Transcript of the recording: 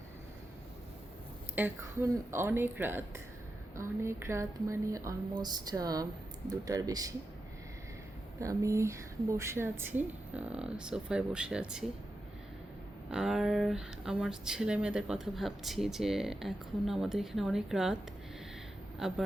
এখন অনেক রাত, অনেক রাত, মানে অলমোস্ট 2টার বেশি। তা আমি বসে আছি, সোফায় বসে আছি, আর আমার ছেলে মেয়েদের কথা ভাবছি যে এখন আমাদের এখানে অনেক রাত, আবার।